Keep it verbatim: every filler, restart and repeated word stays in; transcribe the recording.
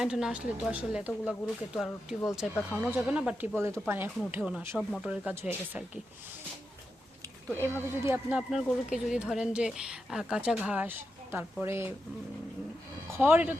Current না আসলে তো আসলে এতগুলা গরুকে তো আর টিউবওয়েল চাইপা খাওয়ানো যাবে না, বা টিউবওয়েলে তো পানি এখন উঠেও না, সব মোটরের কাজ হয়ে গেছে আর কি। তো এভাবে যদি আপনি আপনার গরুকে যদি ধরেন যে কাঁচা ঘাস, তারপরে খড়, এটা।